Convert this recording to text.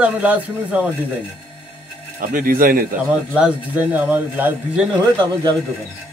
আমি last finish আমার ডিজাইনে। আপনি ডিজাইনের কাজ? আমার লাস্ট ডিজাইনে, আমার লাস্ট ডিজাইনে হয়ে তারপর যাবে দোকানে।